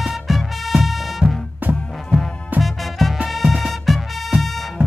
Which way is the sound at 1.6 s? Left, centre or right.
Right.